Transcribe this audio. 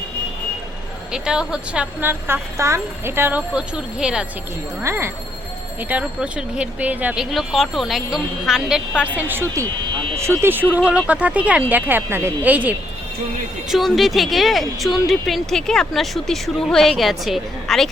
এটাও হচ্ছে আপনার কাফতান, এটারও প্রচুর ঘের আছে কিন্তু, হ্যাঁ, এটারও প্রচুর ঘের পেয়ে যাবে। এগুলো কটন, একদম 100% সুতি। সুতি শুরু হলো কোথা থেকে আমি দেখাই আপনাদের। এই যে চুনরি থেকে, চুনরি প্রিন্ট থেকে আপনার সুতি শুরু হয়ে গেছে। আর।